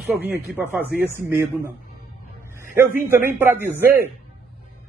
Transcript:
Só vim aqui para fazer esse medo, não. Eu vim também para dizer